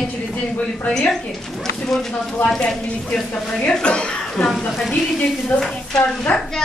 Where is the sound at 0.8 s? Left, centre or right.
Centre.